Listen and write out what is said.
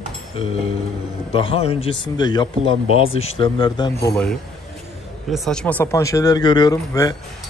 Daha öncesinde yapılan bazı işlemlerden dolayı böyle saçma sapan şeyler görüyorum ve